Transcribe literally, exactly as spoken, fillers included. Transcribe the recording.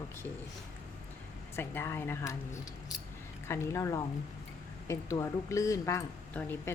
อเค ใส่ได้นะคะอันนี้ คราวนี้เราลองเป็นตัวลูกลื่นบ้าง ตัวนี้เป็น